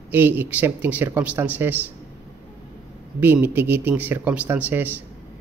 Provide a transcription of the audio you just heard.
A. Exempting circumstances. B. Mitigating circumstances.